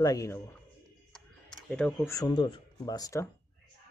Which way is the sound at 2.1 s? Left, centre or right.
Centre.